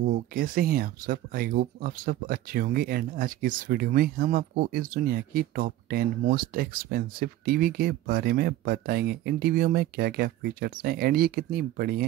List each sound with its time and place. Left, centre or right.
0.0 s speech: right